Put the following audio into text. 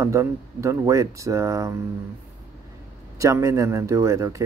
Don't wait. Jump in and do it, okay?